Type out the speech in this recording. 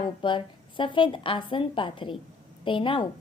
ઉપર સફેદ આસન પાથરી તેના ઉપર.